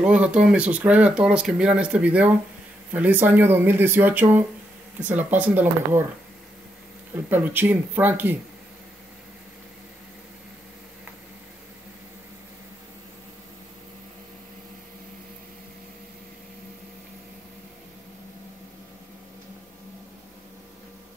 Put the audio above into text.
Saludos a todos mis suscribers, a todos los que miran este video. Feliz año 2018, que se la pasen de lo mejor. El peluchín, Frankie.